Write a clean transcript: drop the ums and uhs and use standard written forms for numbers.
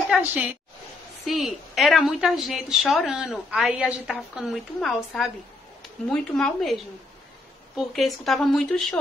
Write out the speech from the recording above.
Muita gente. Sim, era muita gente chorando. Aí a gente tava ficando muito mal, sabe? Muito mal mesmo. Porque escutava muito choro.